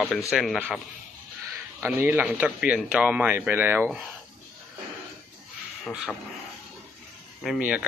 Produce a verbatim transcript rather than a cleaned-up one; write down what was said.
เป็นเส้นนะครับ อันนี้หลังจากเปลี่ยนจอใหม่ไปแล้ว นะครับ ไม่มีอาการ